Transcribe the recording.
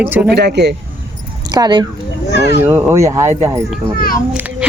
ফুপিটাকে। কারে? ওই ওই হাই দেখাইছে তোমাকে।